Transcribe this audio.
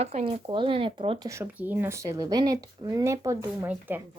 Ніколи не проти, щоб її носили. Ви не подумайте.